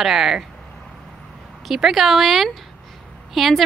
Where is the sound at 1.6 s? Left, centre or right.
Centre.